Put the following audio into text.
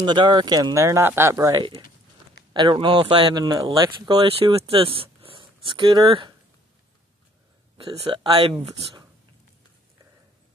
In the dark and they're not that bright. I don't know if I have an electrical issue with this scooter, because I've